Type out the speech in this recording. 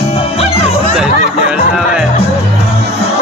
Foutage de gueule, ah ouais.